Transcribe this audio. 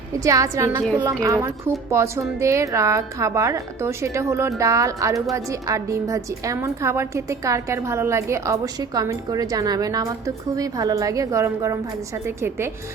এই যে আজ রান্না করলাম আমার খুব পছন্দের খাবার, তো সেটা হলো ডাল, আলু ভাজি আর ডিম ভাজি। এমন খাবার খেতে কার কার ভালো লাগে অবশ্যই কমেন্ট করে জানাবেন। আমার তো খুবই ভালো লাগে গরম গরম ভাজির সাথে খেতে।